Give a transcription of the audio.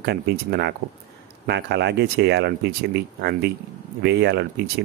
కనిపించింది నాకు. నాకు అలాగే చేయాలనిపించింది అంది. వేయాలనిపించింది.